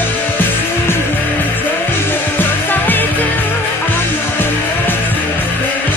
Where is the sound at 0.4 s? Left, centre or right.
Left.